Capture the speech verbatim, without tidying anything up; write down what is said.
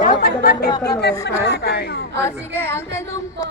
Dapat matitigan mo natin. O, sige, ang tanong po.